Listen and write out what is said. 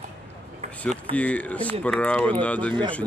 Все-таки справа надо Мише.